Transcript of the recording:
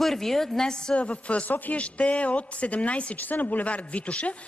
Първия днес в София ще е от 17 часа на булевард Витоша.